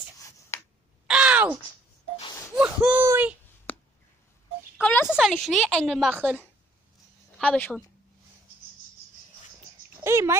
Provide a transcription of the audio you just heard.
Au! Wuhui! Komm, lass uns eine Schneeengel machen. Habe ich schon. Ey, mein.